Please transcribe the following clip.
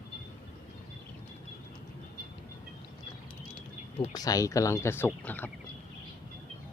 ลูกใสกำลังจะสุกนะครับ